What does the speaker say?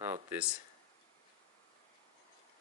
Now this.